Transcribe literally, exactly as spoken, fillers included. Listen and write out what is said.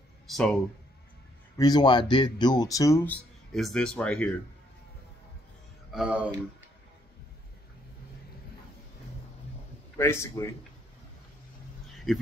So reason why I did dual twos is this right here. Um, basically, if